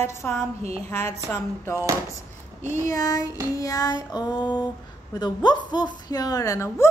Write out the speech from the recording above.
That farm he had some dogs, E-I-E-I-O, with a woof woof here and a woof.